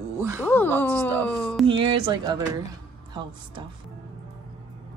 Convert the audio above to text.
Ooh. Lots of stuff. Here's like other health stuff.